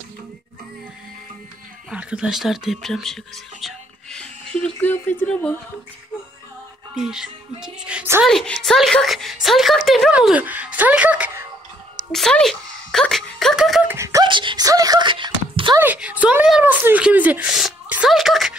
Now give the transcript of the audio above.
Arkadaşlar, deprem şakası yapacağım. Şunun kıyafetine bak. 1, 2, 3. Salih! Salih kalk! Salih kalk, deprem oluyor. Salih kalk! Salih kalk! Kalk kalk kalk! Kaç! Salih kalk! Salih! Zombiler bastı ülkemizi. Salih kalk!